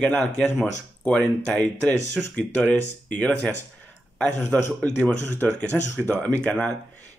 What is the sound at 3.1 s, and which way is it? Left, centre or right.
Speech, centre.